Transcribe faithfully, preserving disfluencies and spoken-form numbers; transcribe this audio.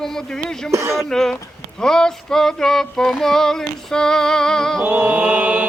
Движимо на Господу помолимся.